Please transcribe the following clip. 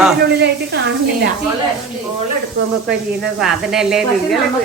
അതിനുള്ളിലായിട്ട് കാണുന്നില്ല. എടുക്കുമ്പോ ചെയ്യുന്ന സാധനല്ലേ നിങ്ങൾ.